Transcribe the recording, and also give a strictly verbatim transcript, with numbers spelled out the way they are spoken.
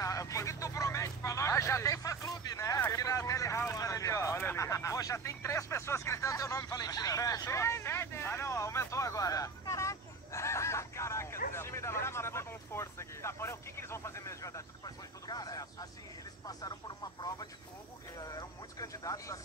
O que que tu promete pra nós? Ah, já tem fã-clube, né? Aqui na Telehouse, olha ali, ó. Olha ali. Pô, já tem três pessoas gritando teu nome, Valentina. Fechou? Ah, não, aumentou agora. Caraca. Caraca, O time da Valentina tá com força aqui. Tá, porém, o que que eles vão fazer mesmo de verdade? Tu que participou de todo o Cara, processo. Assim, eles passaram por uma prova de fogo, eram muitos candidatos a